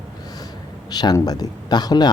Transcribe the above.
সাংবাদিক, তাহলে।